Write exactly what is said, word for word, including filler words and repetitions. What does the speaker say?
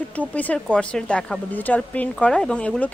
Two পিসের corset দেখাবো, digital print করা এবং এগুলো।